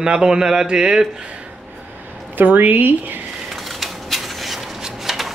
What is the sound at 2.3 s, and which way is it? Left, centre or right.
Speech, right.